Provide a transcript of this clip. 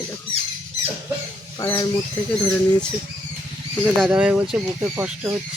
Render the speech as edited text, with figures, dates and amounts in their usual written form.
দেখো পাড়ার মধ্যে থেকে ধরে নিয়েছি। আমাদের দাদাভাই বলছে বুকে কষ্ট হচ্ছে।